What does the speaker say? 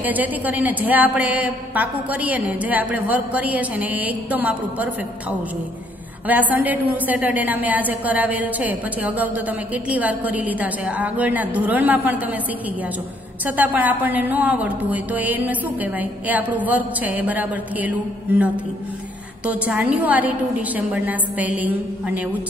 કે જેથી કરીને જે આપણે પાકું કરીએ ને, જે આપણે વર્ક કરીએ છીએ ને, એ એકદમ આપણું પરફેક્ટ થવું જોઈએ. હવે આ સન્ડે ટુ સેટરડેના મેં આજે કરાવેલ છે, પછી અગાઉ તો તમે કેટલી વાર કરી લીધા છે, આગળના ધોરણમાં પણ તમે શીખી ગયા છો, છતાં પણ આપણને ન આવડતું હોય તો એને શું કહેવાય? એ આપણું વર્ક છે એ બરાબર થયેલું નથી. તો જાન્યુઆરી ટુ ડિસેમ્બરના સ્પેલિંગ અને